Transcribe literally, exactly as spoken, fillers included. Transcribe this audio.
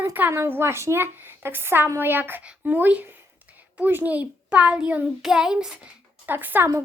Kanał właśnie, tak samo jak mój. Później Palion Games, tak samo.